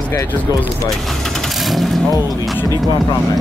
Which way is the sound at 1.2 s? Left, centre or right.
Centre.